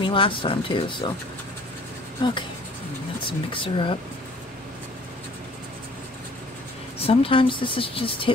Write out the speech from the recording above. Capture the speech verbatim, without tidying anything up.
Me last time too, so. Okay, let's mix her up. Sometimes this is just hit.